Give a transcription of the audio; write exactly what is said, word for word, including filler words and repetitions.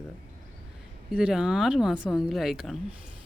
ഇതൊരു ആറ് മാസമെങ്കിലും ആയി കാണും.